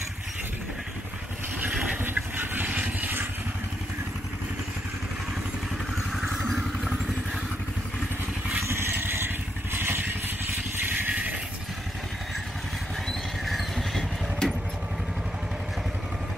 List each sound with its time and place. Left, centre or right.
2.0 s vehicle: right
8.9 s vehicle: right
10.9 s vehicle: right
13.5 s vehicle: centre
14.4 s vehicle: centre